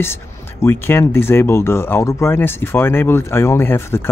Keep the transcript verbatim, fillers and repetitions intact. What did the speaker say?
We can disable the auto brightness. If I enable it, I only have the